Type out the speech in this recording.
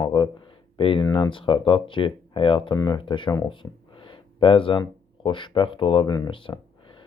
Beynindən çıxart, at ki, həyatın möhtəşəm olsun. Bəzən xoşbəxt ola bilmirsən.